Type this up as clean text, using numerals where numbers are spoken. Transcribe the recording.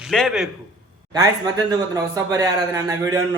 ಲೇಬೇಕು. Guys, ಮತ್ತೆಂತ ಗೊತ್ತ, ಹೊಸಬರು ಯಾರಾದ್ರೂ ನನ್ನ ವಿಡಿಯೋ.